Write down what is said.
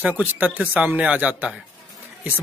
ना कुछ तथ्य सामने आ जाता है। इस।